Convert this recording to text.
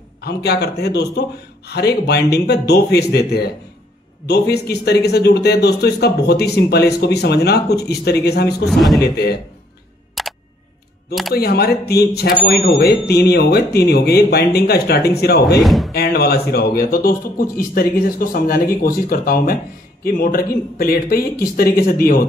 हम क्या करते हैं दोस्तों, हर एक बाइंडिंग पे दो फेस देते हैं। दो फेस किस तरीके से जुड़ते हैं दोस्तों, इसका बहुत ही सिंपल है, इसको भी समझना। कुछ इस तरीके से हम इसको समझ लेते हैं दोस्तों। ये हमारे 3 6 पॉइंट हो गए, 3 ये हो गए, 3 ही हो गए, एक बाइंडिंग का स्टार्टिंग सिरा हो गया, एक एंड वाला सिरा हो गया। तो दोस्तों कुछ इस तरीके से इसको समझाने की कोशिश करता हूं मैं कि मोटर की प्लेट पे ये किस तरीके से दिए होते।